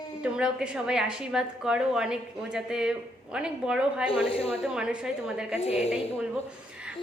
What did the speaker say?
তোমরা ওকে সবাই আশীর্বাদ করো অনেক, ও যাতে অনেক বড় হয়, মানুষের মতো মানুষ হয়, তোমাদের কাছে এটাই বলবো।